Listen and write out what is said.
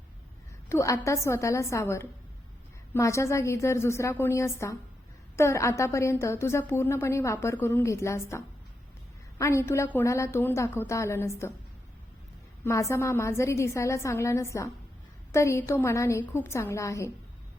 तू आत्ताच स्वतःला सावर. माझ्या जागी जर दुसरा कोणी असता तर आतापर्यंत तुझा पूर्णपणे वापर करून घेतला असता आणि तुला कोणाला तोंड दाखवता आलं नसतं. माझा मामा जरी दिसायला चांगला नसला तरी तो मनाने खूप चांगला आहे.